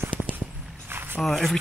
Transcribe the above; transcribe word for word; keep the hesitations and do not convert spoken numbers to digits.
Uh, every